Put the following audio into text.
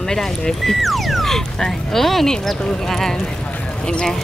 ไม่ได้เลย ไปเออนี่ประตูงาน เห็นไหม